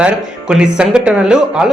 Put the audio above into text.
కొన్ని సంఘటనలు.